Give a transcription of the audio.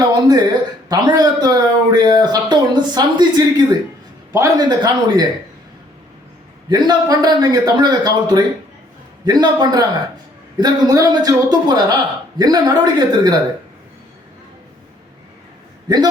வந்து தமிழகத்துடைய சட்டம் வந்து சந்திச்சிருக்குது. பாருங்க இந்த காணொலியை. என்ன பண்றாங்க இங்க தமிழக காவல்துறை? என்ன பண்றாங்க? இதற்கு முதலமைச்சர் ஒத்து போறாரா? என்ன நடவடிக்கை எடுத்திருக்கிறாரு? எங்க?